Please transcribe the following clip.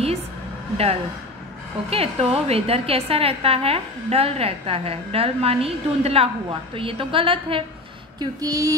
Is dull. Okay, तो weather कैसा रहता है? डल रहता है। डल मानी धुंधला हुआ, तो ये तो गलत है क्योंकि